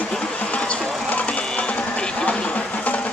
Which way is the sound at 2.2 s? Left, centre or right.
Left.